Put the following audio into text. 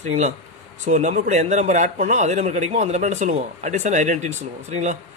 சரிங்களா? So number கூட எந்த நம்பர் ஆட் பண்ணால் அதே நம்பர் கிடைக்குமோ அந்த நம்பர் என்ன சொல்லுவோம்? அடிஷன் ஐடென்டிட்டின்னு சொல்லுவோம். சரிங்களா?